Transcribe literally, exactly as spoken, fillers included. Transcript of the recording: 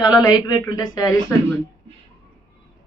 చాలా light weight ఉంటాయి శారీస్. అదిగోండి.